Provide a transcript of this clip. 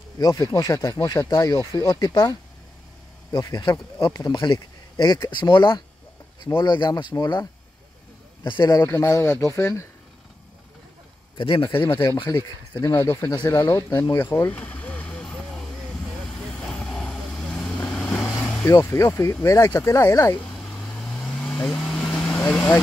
יופי, כמו שאתה, יופי, עוד טיפה. יופי, עכשיו, הופ, אתה מחליק. הגה שמאלה, שמאלה לגמרי, שמאלה. תנסה לעלות למעלה לדופן. קדימה, קדימה, אתה מחליק. קדימה לדופן, תנסה לעלות, אם הוא יכול. יופי, יופי, ואליי קצת, אליי, אליי. רגע, רגע.